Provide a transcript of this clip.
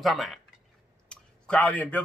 Talking about. Called the